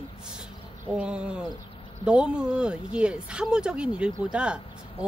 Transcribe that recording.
너무 이게 사무적인 일보다.